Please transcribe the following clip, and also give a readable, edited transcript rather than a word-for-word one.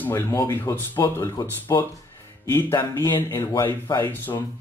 El móvil hotspot o el hotspot y también el Wi-Fi son